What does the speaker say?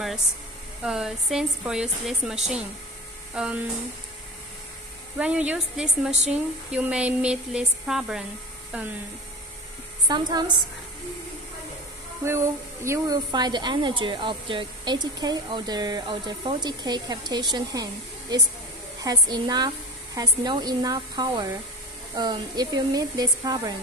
Thanks for use this machine. When you use this machine, you may meet this problem. Sometimes you will find the energy of the 80K or the 40K cavitation hand has no enough power. If you meet this problem,